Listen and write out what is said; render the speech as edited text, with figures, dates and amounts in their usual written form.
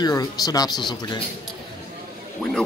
Your synopsis of the game. We knew.